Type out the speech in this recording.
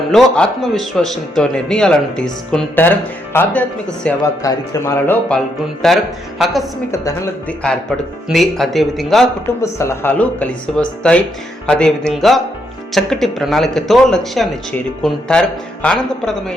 ఆత్మవిశ్వాసంతో నిర్ణయాలను తీసుకుంటారు. ఆధ్యాత్మిక సేవా కార్యక్రమాలలో పాల్గొంటారు. ఆకస్మిక ధనలబ్ధి ఏర్పడుతుంది. అదేవిధంగా కుటుంబ సలహాలు కలిసి వస్తాయి. అదేవిధంగా చక్కటి ప్రణాళికతో లక్ష్యాన్ని చేరుకుంటారు. ఆనందప్రదమైన.